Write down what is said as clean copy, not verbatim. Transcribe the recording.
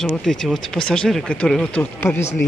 Вот эти вот пассажиры, которые вот тут повезли.